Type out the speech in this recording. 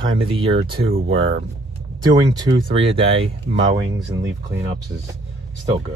Time of the year too, where doing 2-3 a day mowings and leaf cleanups is still good.